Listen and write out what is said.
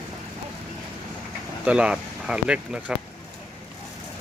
ตลาดหาดเล็กนะครับ